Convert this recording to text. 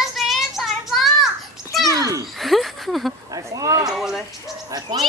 สีสายฟ้า สายฟ้า โดนเลย สายฟ้า